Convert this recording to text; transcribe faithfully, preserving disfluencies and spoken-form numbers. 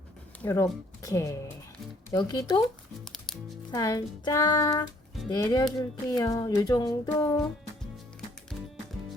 요렇게 여기도 살짝 내려줄게요. 요 정도.